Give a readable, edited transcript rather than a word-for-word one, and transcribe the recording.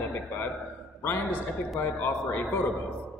EpicVibe. Ryan, does EpicVibe offer a photo booth?